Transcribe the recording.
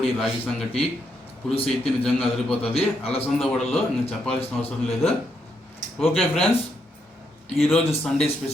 రాగి సంగటి పులుసు అయితే నిజంగా అదిరిపోతుంది. అలసంద వడలు ఇంకా చెప్పాల్సిన అవసరం లేదు. ఓకే ఫ్రెండ్స్, ఈరోజు సండే స్పెషల్.